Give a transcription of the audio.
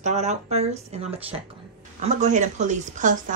Start out first, and I'm gonna check them. I'm gonna go ahead and pull these puffs out.